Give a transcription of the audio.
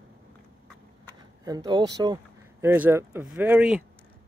And also there is a very